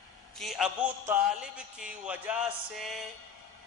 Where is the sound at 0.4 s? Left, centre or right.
Centre.